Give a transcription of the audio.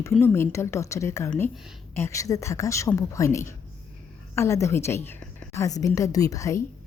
বিভিন্ন মেন্টাল টর্চারের কারণে একসাথে থাকা সম্ভব হয় নাই, আলাদা হয়ে যাই। হাজবেন্ডরা দুই ভাই।